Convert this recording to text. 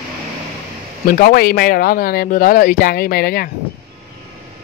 Mình có cái email nào đó nên anh em đưa tới là y chang cái email đó nha.